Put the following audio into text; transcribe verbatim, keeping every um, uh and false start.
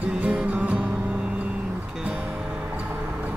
Be alone again.